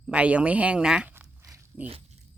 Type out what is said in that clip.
ใบยังไม่แห้งนะ นี่